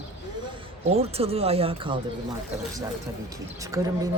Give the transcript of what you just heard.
Ortalığı ayağa kaldırdım arkadaşlar tabii ki. Çıkarın beni.